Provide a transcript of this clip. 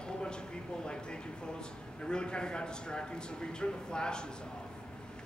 A whole bunch of people like taking photos. It really kind of got distracting, so we turned the flashes off.